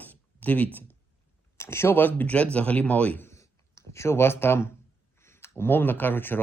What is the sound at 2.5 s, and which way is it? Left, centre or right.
Speech, left.